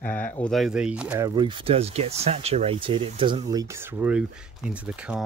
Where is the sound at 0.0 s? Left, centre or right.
Centre.